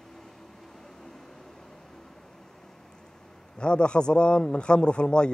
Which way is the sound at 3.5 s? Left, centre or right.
Left.